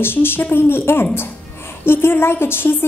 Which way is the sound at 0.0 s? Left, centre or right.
Left.